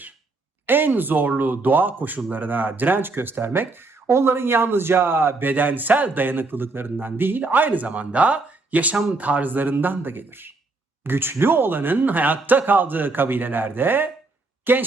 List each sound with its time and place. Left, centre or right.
0.7 s speech: right